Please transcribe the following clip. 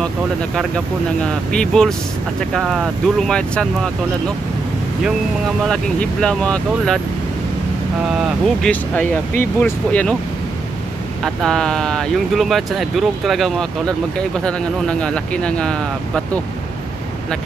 Mga kaulad, na karga po ng pebbles at saka dolomite sand mga kaulad, no. Yung mga malaking hibla mga kaulad, hugis ay pebbles po yan, no. At yung dolomite sand ay durog talaga mga kaulad, magkaiba sa ng ano, ng laki ng bato. Laki.